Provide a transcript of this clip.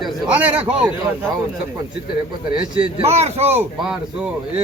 હાલે રાખો. 51, 52, 56, 70, 71, 80. 1200. 1200.